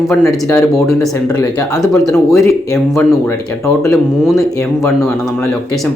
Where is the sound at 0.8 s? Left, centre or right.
Centre.